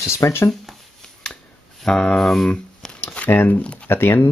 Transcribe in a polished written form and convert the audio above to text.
Suspension. And at the end